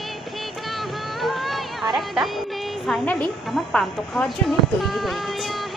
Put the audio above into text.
আর একটা ফাইনালি আমার পান্তা খাওয়ার জন্য তৈরি হয়ে গেছে।